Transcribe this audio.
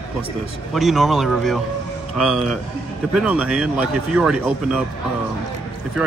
Plus this. What do you normally reveal? Depending on the hand, like if you already open up,